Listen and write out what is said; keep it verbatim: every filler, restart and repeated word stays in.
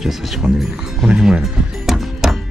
じゃあ差し込んでみるか。この辺ぐらいだったらね。